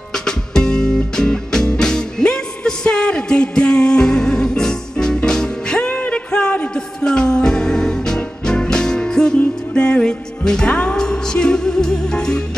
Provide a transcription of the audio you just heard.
Missed the Saturday dance, heard a crowded the floor, couldn't bear it without you.